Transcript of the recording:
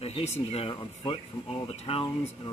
They hastened there on foot from all the towns and